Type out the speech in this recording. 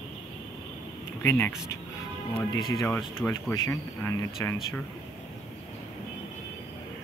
Okay, next. This is our 12th question and its answer.